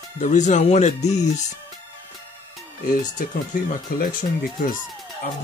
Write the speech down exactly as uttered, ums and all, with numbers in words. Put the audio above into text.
The reason I wanted these is to complete my collection because I've